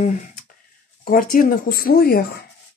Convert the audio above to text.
В квартирных условиях.